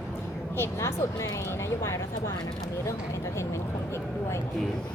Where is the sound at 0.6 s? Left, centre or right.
Left.